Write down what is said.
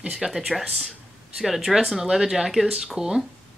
And she got the dress. She got a dress and a leather jacket. This is cool.